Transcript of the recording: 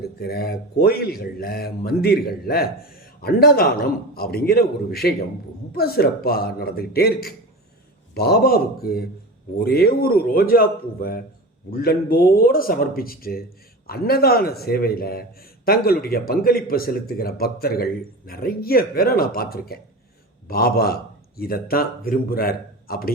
இருக்கிற கோயில்களில் மந்திர்களில் அன்னதானம் அப்படிங்கிற ஒரு விஷயம் ரொம்ப சிறப்பாக நடந்துக்கிட்டே இருக்கு. பாபாவுக்கு ஒரே ஒரு ரோஜா பூவை உள்ளன்போடு சமர்ப்பிச்சுட்டு அன்னதான சேவையில் தங்களுடைய பங்களிப்பை செலுத்துகிற பக்தர்கள் நிறைய பேரை நான் பார்த்துருக்கேன். பாபா இதைத்தான் விரும்புகிறார். அப்படி.